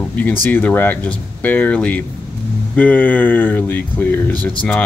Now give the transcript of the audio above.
You can see the rack just barely, barely clears. It's not.